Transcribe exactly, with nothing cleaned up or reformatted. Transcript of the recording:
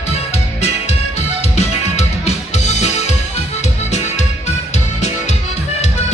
(no speech)